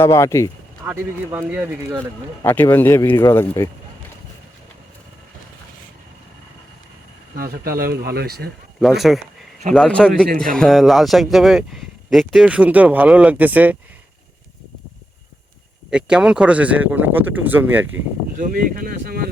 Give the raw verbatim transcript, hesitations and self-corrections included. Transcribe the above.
বা আটি? আটি বিক্রি বান্ধিয়া বিক্রি করা লাগবে। আটি বান দিয়ে বিক্রি করা লাগবে। লাল শাকটা আল্লাহর রহমতে ভালো হয়েছে। লাল শাক, লাল শাক দেখ- হ্যাঁ, লাল শাক তবে দেখতেও সুন্দর, ভালো লাগতেছে। এ কেমন খরচ হয়েছে, কোনো কতটুকু জমি আর কি? জমি এখানে আছে আমার।